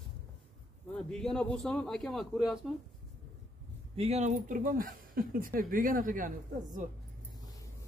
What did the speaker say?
Mana begona bo'lsam ham aka, mana ko'ryapsizmi? Begona bo'lib turib ham begona qilgani yo'qda, zo'r.